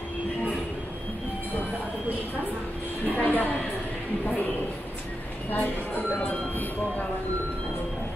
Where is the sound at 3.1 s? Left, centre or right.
Left.